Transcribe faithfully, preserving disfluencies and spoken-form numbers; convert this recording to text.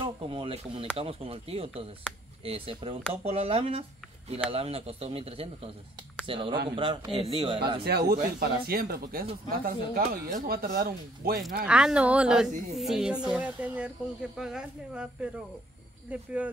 Como le comunicamos con el tío, entonces eh, se preguntó por las láminas y la lámina costó mil trescientos, entonces se logró lámina. Comprar el libro de lámina. Para que sea útil para siempre, porque eso va a estar cercado y eso va a tardar un buen año. Ah, no, lo, Ah, sí. Sí, yo no voy a tener con qué pagarle, va, pero le pido.